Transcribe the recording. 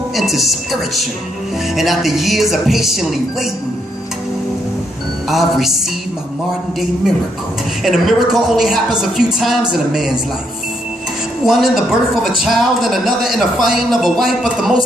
Into spiritual. And after years of patiently waiting, I've received my modern day miracle. And a miracle only happens a few times in a man's life. One in the birth of a child and another in the finding of a wife. But the most